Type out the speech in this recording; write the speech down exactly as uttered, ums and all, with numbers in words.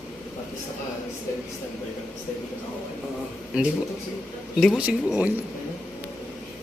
Artista ka, steady, standby ka, steady ka. Oo. Hindi po. Hindi po, sige po. Okay lang.